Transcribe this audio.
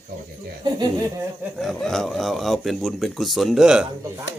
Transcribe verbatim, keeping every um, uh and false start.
เอาเอาเอาเอาเป็นบุญเป็นกุศลเด้อ